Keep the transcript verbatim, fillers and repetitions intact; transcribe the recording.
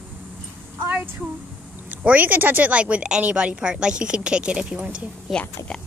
R two. Or you could touch it like with any body part. Like you could kick it if you want to. Yeah, like that.